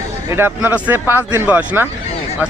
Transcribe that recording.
এটা আপনার হচ্ছে 5 দিন বয়স না?